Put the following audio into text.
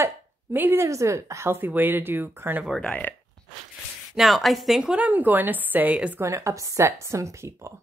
Maybe there's a healthy way to do carnivore diet. Now, I think what I'm going to say is going to upset some people.